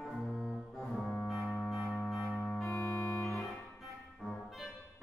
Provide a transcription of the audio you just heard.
(no speech)